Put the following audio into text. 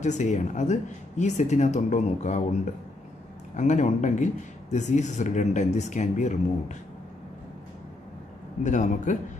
A ആണ്. അത് ഈ സെറ്റിനകത്തുണ്ടോ നോക്കുക. ആ, ഉണ്ട്. അങ്ങനെ ഉണ്ടെങ്കിൽ this is redundant, this can be removed. ഇതിനെ നമുക്ക്